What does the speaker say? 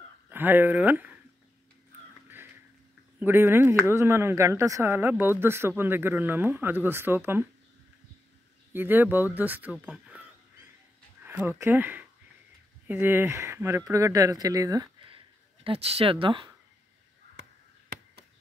Hi everyone, good evening. ఈరోజు మనం ఘంటసాల బౌద్ధ స్తూపం దగ్గర ఉన్నాము. అదిగో స్తూపం, ఇదే బౌద్ధ స్తూపం. ఓకే, ఇది మరి ఎప్పుడు కట్టారో తెలియదు, టచ్ చేద్దాం.